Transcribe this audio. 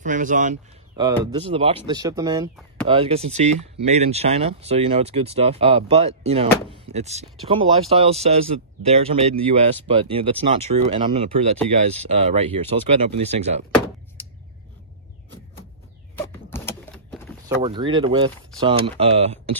From Amazon. This is the box that they shipped them in. As you guys can see, made in China, so you know it's good stuff. But you know, it's Tacoma Lifestyle says that theirs are made in the US, but you know that's not true, and I'm gonna prove that to you guys right here. So let's go ahead and open these things up. So we're greeted with some